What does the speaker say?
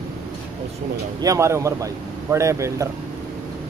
और सुनो जाओ। ये हमारे उमर भाई बड़े बिल्डर।